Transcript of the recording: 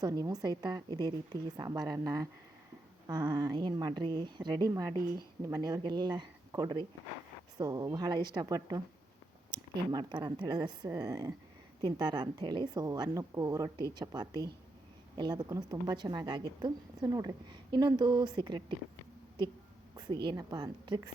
So ನೀವು ಸಹಿತ ಇದೇ ರೀತಿ ಸಾಂಬಾರನ್ನು ಏನು ಮಾಡಿರಿ, ರೆಡಿ ಮಾಡಿ ನಿಮ್ಮ ಮನೆಯವ್ರಿಗೆಲ್ಲ ಕೊಡಿರಿ. ಸೊ ಬಹಳ ಇಷ್ಟಪಟ್ಟು ಏನು ಮಾಡ್ತಾರೆ ಅಂತ ಹೇಳಿದ್ರೆ ತಿಂತಾರೆ ಅಂಥೇಳಿ. ಸೊ ಅನ್ನಕ್ಕೂ ರೊಟ್ಟಿ, ಚಪಾತಿ ಎಲ್ಲದಕ್ಕೂ ತುಂಬ ಚೆನ್ನಾಗಾಗಿತ್ತು. ಸೊ ನೋಡಿರಿ, ಇನ್ನೊಂದು ಸೀಕ್ರೆಟ್ ಟಿಕ್ಸ್ ಏನಪ್ಪ, ಟ್ರಿಕ್ಸ್.